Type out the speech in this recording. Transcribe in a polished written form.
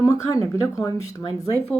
Makarna bile koymuştum. Hani zayıf.